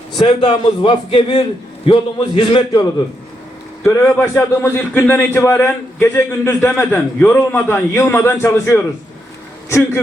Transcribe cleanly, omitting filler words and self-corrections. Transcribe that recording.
Sevdamız Vakfıkebir, yolumuz hizmet yoludur. Göreve başladığımız ilk günden itibaren gece gündüz demeden, yorulmadan, yılmadan çalışıyoruz. Çünkü